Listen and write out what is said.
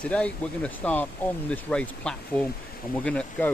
Today we're going to start on this raised platform and we're going to go